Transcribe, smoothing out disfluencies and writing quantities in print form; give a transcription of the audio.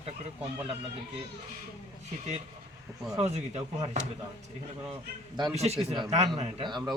একটা করে কম্বল আপনাদেরকে শীতের সহযোগিতা উপহার হিসেবে দেওয়া হচ্ছে। এখানে কোনো বিশেষ কিছু না, দান না এটা। আমরা।